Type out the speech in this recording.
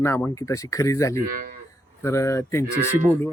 नामांकित अशी खरेदी झाली, तर त्यांच्याशी बोलू.